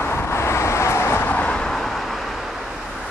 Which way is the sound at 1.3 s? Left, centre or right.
Left.